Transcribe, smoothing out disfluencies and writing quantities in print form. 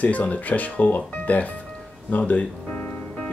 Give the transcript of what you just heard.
Is on the threshold of death. Now the